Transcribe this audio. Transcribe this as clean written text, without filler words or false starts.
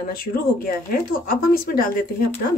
शुरू हो गया है। तो अब हम इसमें डाल देते हैं अपना।